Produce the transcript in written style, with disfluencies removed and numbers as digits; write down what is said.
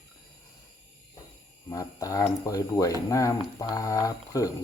มาตามไปด้วยน้ำปลาเพิ่ม